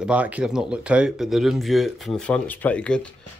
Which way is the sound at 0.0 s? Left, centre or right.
Centre.